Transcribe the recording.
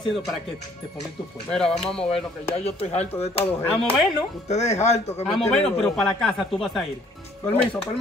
Haciendo para que te pongan tu puesto. Mira, vamos a movernos, que ya yo estoy harto de estas dos gente. A movernos. Ustedes hartos que me A movernos, pero para la casa tú vas a ir. Permiso, permiso.